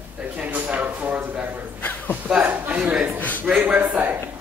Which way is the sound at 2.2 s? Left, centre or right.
Right.